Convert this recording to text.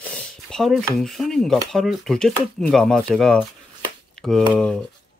8월 중순인가 8월 둘째 주인가 아마 제가 그